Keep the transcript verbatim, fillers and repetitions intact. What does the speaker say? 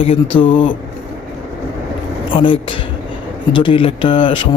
কিন্তু অনেক জটিল একটা সমস্যা।